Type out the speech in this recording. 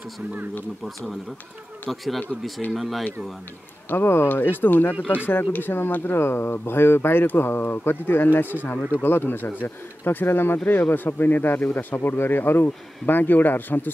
सम्बोधन गर्नुपर्छ भनेर तक्षराको विषयमा लागेको हो हामी। अब यस्तो हुँदा त तक्षराको विषयमा मात्र भयो, बाहिरको कति त्यो एनालाइसिस हाम्रो त्यो गलत हुनसक्छ। तक्षरालाई मात्रै अब सबै नेताहरूले उता सपोर्ट गरे, अरू बाँकी वडाहरू सन्तुष्ट।